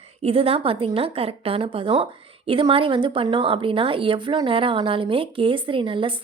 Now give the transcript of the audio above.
இதுதான் பார்த்திங்கன்னா கரெக்டான பதம். இது மாதிரி வந்து பண்ணோம் அப்படின்னா எவ்வளோ நேரம் ஆனாலுமே கேசரி நல்லா